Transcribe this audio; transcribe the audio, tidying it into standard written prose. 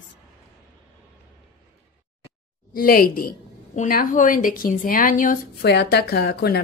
Lady, una joven de 15 años, fue atacada con